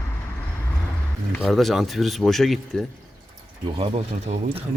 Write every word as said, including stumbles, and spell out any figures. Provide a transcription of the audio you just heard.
Kardeş, antifriz boşa gitti. Yok abi, altına tava koyduk.